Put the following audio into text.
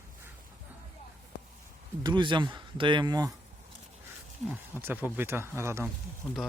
Друзям даємо. Ну, оце побита градом удар.